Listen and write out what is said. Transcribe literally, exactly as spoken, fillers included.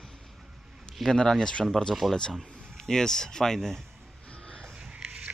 Generalnie sprzęt bardzo polecam. Jest fajny.